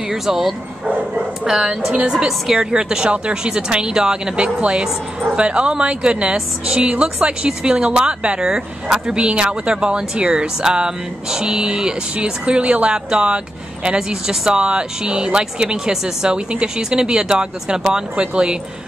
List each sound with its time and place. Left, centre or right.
0.1 s a woman's voice: centre